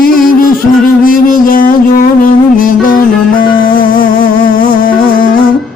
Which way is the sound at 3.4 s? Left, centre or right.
Left.